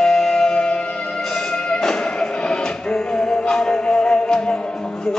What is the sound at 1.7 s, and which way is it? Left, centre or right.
Music, centre.